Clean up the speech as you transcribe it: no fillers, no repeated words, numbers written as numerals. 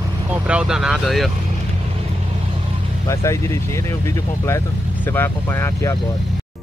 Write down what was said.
Comprar o danado aí, ó. Vai sair dirigindo e o vídeo completo você vai acompanhar aqui agora.